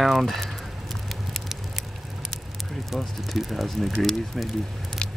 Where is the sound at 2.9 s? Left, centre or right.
Centre.